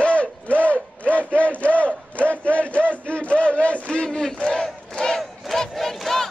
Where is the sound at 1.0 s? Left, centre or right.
Left.